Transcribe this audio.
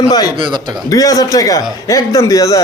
ভাই। 2000 টাকা। 2000 টাকা, একদম 2000।